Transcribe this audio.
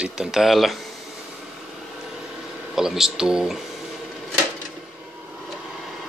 Sitten täällä valmistuu.